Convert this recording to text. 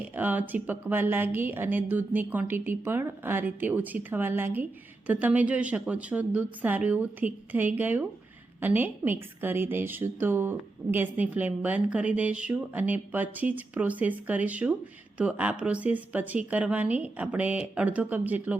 ચીપકવા લાગી અને દૂધની ક્વોન્ટિટી પણ આ રીતે ઓછી થવા લાગી. તો તમે જોઈ શકો છો, દૂધ સારું એવું થીક થઈ ગયું અને મિક્સ કરી દઈશું. તો ગેસની ફ્લેમ બંધ કરી દઈશું અને પછી જ પ્રોસેસ કરીશું. તો આ પ્રોસેસ પછી કરવાની. આપણે અડધો કપ જેટલો.